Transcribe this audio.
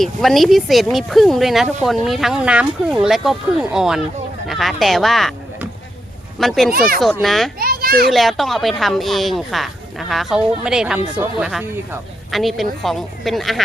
วันนี้พิเศษมีผึ้งด้วยนะทุกคนมีทั้งน้ำผึ้งและก็ผึ้งอ่อนนะคะ แต่ว่า มันเป็นสดๆนะ ซื้อแล้วต้องเอาไปทำเองค่ะนะคะเขาไม่ได้ทำสุกนะคะ อันนี้เป็นของเป็นอาหาร